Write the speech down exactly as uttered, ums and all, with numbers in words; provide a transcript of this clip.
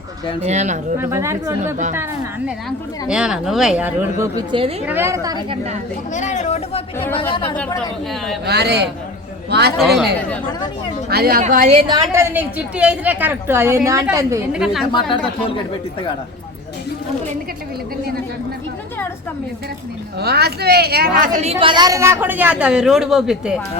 ఏనా రోడ్డు పంపించిందబ్బా? ఏనా నువ్వే ఆ రోడ్డు పంపించేది? ఇరవై ఆరు తారీఖు అంట. ఒకవేళ ఆయన రోడ్డు పంపిస్తే బజార్లో అడుగు కూడా పెట్టనీయడు. మరే వాస్తవమే అది. అగ్గో అదేందో అంటది నీకు, చిట్టి వేసినా కరెక్ట్, అదేందో అంటుంది. మాట్లాడితే టోల్ గేట్ పెట్టి ఇత్తగాడ. అంకుల్, ఎందుకట్లా వీళ్ళిద్దరు నేను అట్లా అంటున్నారు? ఇటు నుంచి నడుస్తాం మీ ఇద్దరు అసలు నేను. వాస్తవే. ఏ, అసలు ఈ బజారు రాకుండా చేద్దాం రోడ్డు పంపిస్తే.